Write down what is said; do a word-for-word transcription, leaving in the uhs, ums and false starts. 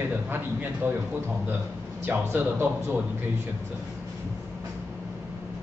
的，它里面都有不同的角色的动作，你可以选择。